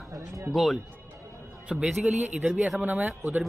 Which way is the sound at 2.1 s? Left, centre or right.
Right.